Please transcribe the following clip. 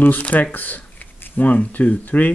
Loose packs. 1, 2, 3.